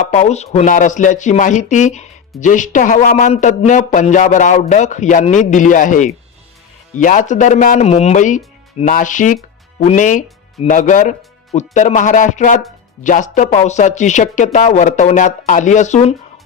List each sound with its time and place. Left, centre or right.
0.1 s speech: left